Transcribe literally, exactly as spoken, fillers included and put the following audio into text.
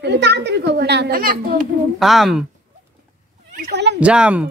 আম, জাম।